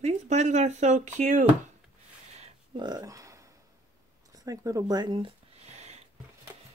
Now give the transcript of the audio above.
These buttons are so cute. Look, it's like little buttons.